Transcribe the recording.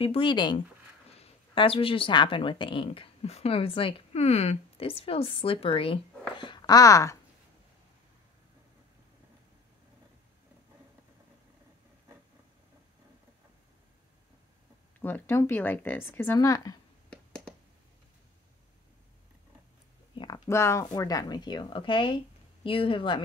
Be bleeding. That's what just happened with the ink. I was like, this feels slippery. Ah. Look, don't be like this, because I'm not... Yeah, well, we're done with you, okay? You have let me